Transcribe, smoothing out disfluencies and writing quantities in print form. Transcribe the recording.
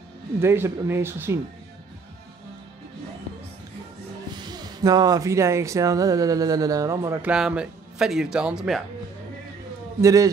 Deze heb ik nog niet eens gezien. Nou, Vida XL, allemaal reclame. Vet irritant, maar ja. Dit is